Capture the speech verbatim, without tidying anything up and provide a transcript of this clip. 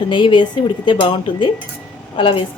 నెయ్యి వేసి ఉడికితే బాగుంటుంది. అలా వేసి.